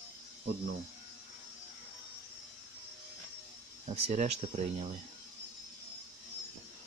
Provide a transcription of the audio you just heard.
Одну. А всі решта прийняли.